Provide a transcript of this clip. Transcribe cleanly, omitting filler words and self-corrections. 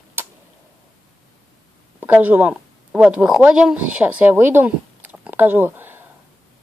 Покажу вам. Вот, выходим. Сейчас я выйду. Покажу.